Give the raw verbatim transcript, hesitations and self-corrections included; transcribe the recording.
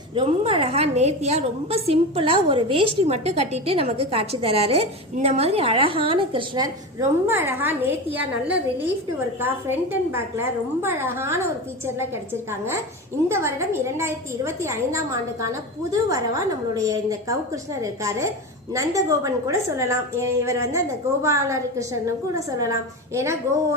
ரொம்ப அழகா நேர்த்தியா ரொம்ப சிம்பிளா ஒரு வேஷ்டி மட்டும் கட்டிட்டு நமக்கு காட்சி தராரு. இந்த மாதிரி அழகான கிருஷ்ணர் ரொம்ப அழகா நேர்த்தியா நல்ல ரிலீஃப்டு ஒர்க்கா ஃப்ரண்ட் அண்ட் பேக்ல ரொம்ப அழகான ஒரு ஃபீச்சர்ல கிடைச்சிருக்காங்க. இந்த வருடம் இரண்டாயிரத்தி இருபத்தி ஐந்தாம் ஆண்டுக்கான புது வரவா நம்மளுடைய இந்த கவு கிருஷ்ணர் இருக்காரு. நந்தகோபன் கூட சொல்லலாம். இவர் வந்து அந்த கோபாலர் கிருஷ்ணன் கூட சொல்லலாம். ஏன்னா கோ.